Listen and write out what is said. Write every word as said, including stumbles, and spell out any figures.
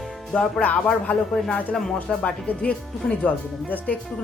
দেওয়ার পরে আবার ভালো করে নাড়াচাড়া, মশলা বাটিটা ধুয়ে একটুখানি জল দিলাম, জাস্ট একটুখানি।